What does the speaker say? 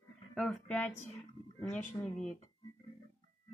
F5 внешний вид.